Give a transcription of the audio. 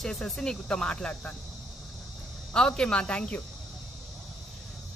చేసేసి నీకుతో మాట్లాడతాను. ఓకే మా, thank you.